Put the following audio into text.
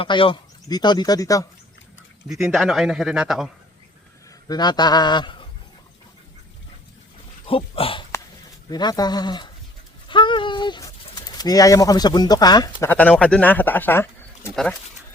Kayo. Dito, dito, dito. Dito yung daan, oh. Ay na si Renata, oh. Renata. Hop. Renata. Hi. Niyaya mo kami sa bundok, ha. Nakatanaw ka dun, ha. Sa taas, ha. Tara.